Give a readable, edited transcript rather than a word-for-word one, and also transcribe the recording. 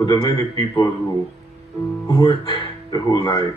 For the many people who work their whole life.